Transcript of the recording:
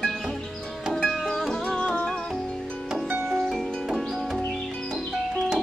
(no speech)